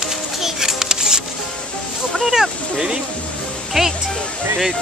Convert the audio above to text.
Kate. Open it up. Katie? Kate. Kate.